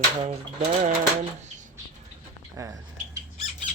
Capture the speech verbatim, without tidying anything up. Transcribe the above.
Hagdan. Ayan.